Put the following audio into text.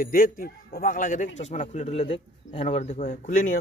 দেখ তুই, অবাক লাগে, দেখ, চশমাটা খুলে টুলে দেখ, এহেন করে দেখো, খুলে নি।